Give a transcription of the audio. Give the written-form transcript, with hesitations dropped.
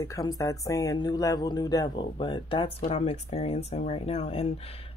It comes that saying, new level, new devil, but that's what I'm experiencing right now. And